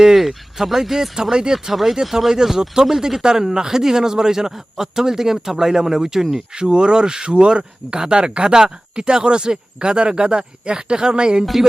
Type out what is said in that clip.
থাবড়াইতে থাবড়াইতে থাবড়াইতে থাবড়াইতে যত বেল থাকি তার নাকেদি ফেনস বার অইছে না, অত বেল থাকি আমি থাবড়াইলাম মানে, বুঝছইন নি? শুয়রর শুয়র, গাধার গাধা, কিতা করস রে, গাধার গাধা, 1 টেকার নাই।